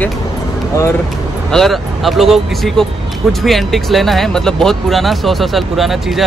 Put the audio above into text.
और अगर आप लोगों को किसी को कुछ भी एंटिक्स लेना है, मतलब बहुत पुराना 100-100 साल पुराना चीज़ है।